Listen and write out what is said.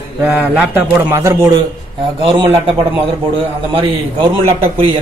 லேப்டாப்போட mother board, government லேப்டாப்போட mother board, அந்த மாதிரி government laptop.